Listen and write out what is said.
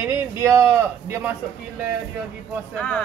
Ini dia masuk kile, dia gi proses.